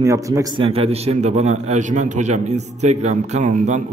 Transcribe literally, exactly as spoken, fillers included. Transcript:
Yaptırmak isteyen kardeşlerim de bana Ercüment Hocam Instagram kanalından